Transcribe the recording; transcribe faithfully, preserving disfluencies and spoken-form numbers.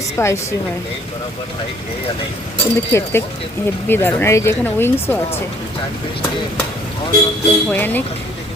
Spicy হয়, কিন্তু খেতে হেভি দারুণ। আর এই যে এখানে উইংসও আছে, তো হয়ে নিক।